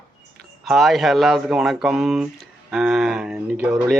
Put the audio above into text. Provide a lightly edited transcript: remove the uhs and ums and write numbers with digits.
Hi எல்லாத்துக்கும் வணக்கம். இன்றைக்கி ஒரு வழியாக.